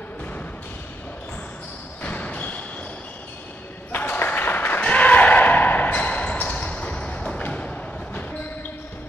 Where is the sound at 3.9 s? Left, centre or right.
Left.